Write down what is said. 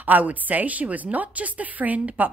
I would say she was not just a friend, but